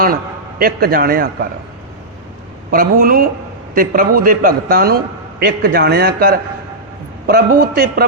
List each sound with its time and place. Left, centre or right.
0.6 s a man's voice: right
2.7 s a man's voice: right